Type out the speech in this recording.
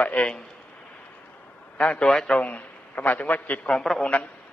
เอง นั่งตัวให้ตรงก็หมายถึงว่าจิตของพระองค์นั้น